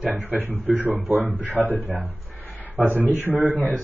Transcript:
Der entsprechenden Büsche und Bäume beschattet werden. Was sie nicht mögen, ist,